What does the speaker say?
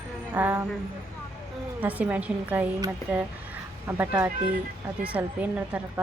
ಹಸಿಮೆಣ್ಸಿನ್ಕಾಯಿ ಮತ್ತು ಬಟಾಟೆ ಅದು ಸ್ವಲ್ಪ ಏನಾರು ತರಕಾರಿ.